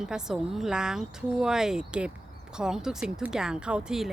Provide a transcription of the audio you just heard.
พระสงฆ์ล้างถ้วยเก็บของทุกสิ่งทุกอย่างเข้าที่